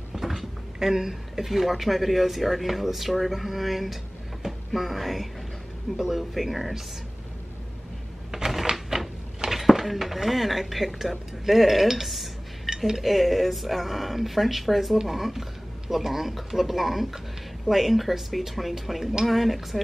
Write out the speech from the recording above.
And if you watch my videos, you already know the story behind my blue fingers. And then I picked up this. It is French Fraise LeBlanc, Light and Crispy 2021, etc.